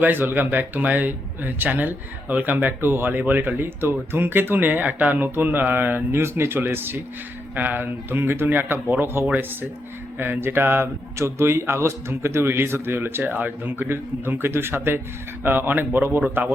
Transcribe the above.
Guys, welcome back to my channel, welcome back to Holly Bolly Tolly. তো ধূমকেতু নিয়ে একটা নতুন নিউজ নিয়ে চলে এসেছি। ধূমকেতু নিয়ে একটা বড় খবর এসেছে, যেটা 14ই আগস্ট ধূমকেতু রিলিজ হতে চলেছে। আর ধূমকেতুর সাথে অনেক বড় বড়।